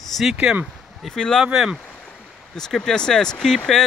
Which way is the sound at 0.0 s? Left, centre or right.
Centre.